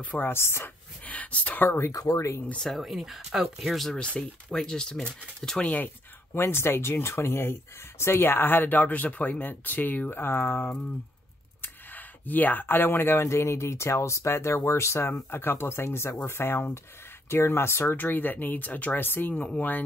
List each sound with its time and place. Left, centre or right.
0.0 s speech: left
0.3 s speech: left
1.0 s speech: left
1.8 s speech: left
2.7 s speech: centre
4.0 s speech: centre
6.3 s speech: left
19.3 s speech: centre